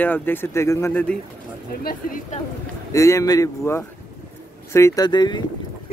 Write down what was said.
आप देख सकते हैं गंगा नदी। ये मेरी बुआ सरिता देवी।